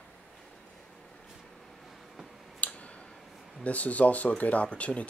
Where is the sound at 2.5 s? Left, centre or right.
Left.